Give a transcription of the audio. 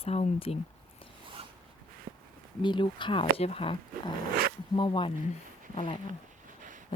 เศร้าจริงๆ มีรู้ข่าวใช่ไหมคะ เมื่อวันอะไรอะ